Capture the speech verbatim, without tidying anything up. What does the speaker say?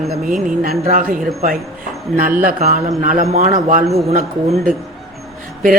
தங்கமே, நீ நன்றாக இருப்பாய். நல்ல காலம், நலமான வாழ்வு உனக்கு உண்டு. பிறர்.